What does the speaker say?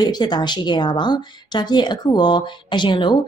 အဖြစ်သာရှိခဲ့တာပါ။ဒါဖြင့်အခုရောအရင်လို